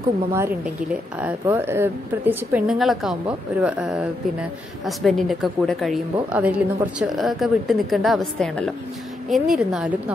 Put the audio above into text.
ഉമ്മമാരുണ്ടെങ്കിൽ, ഇപ്പോൾ പ്രത്യേകിച്ച് പെണ്ണുങ്ങളൊക്കെ ആകുമ്പോൾ ഒരു പിന്നെ ഹസ്ബൻഡിന്റെ ഒക്കെ കൂടെ കഴിയുമ്പോൾ അവരിൽ നിന്നും കുറച്ച് ഒക്കെ വിട്ട് നിൽക്കേണ്ട അവസ്ഥയാണല്ലോ. എന്നിരുന്നാലും.